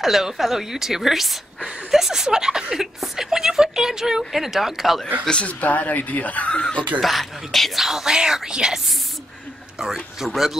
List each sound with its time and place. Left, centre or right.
0.0 s a woman's voice: centre
5.3 s speech: left
7.0 s a woman's voice: centre
7.8 s a man's voice: centre